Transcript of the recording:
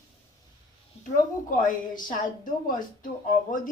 প্রভু কহে, সাধ্য বস্তু অবধি।